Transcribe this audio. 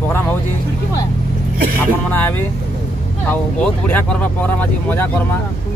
Programme ହଉଛି, ଆପଣମାନେ ଆଇବେ ଆଉ ବହୁତ ବଢ଼ିଆ କର୍ମା ପ୍ରୋଗ୍ରାମ, ଆଜି ମଜା କର୍ମା।